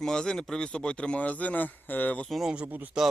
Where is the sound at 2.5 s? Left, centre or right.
Centre.